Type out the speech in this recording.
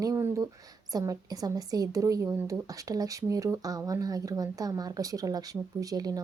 ಒಂದು ಸಮಸ್ಯೆ ಇದ್ದರೂ ಈ ಒಂದು ಅಷ್ಟಲಕ್ಷ್ಮಿಯರು ಆಹ್ವಾನ ಆಗಿರುವಂಥ ಮಾರ್ಗಶಿರ ಲಕ್ಷ್ಮೀ ಪೂಜೆಯಲ್ಲಿ ನಾವು.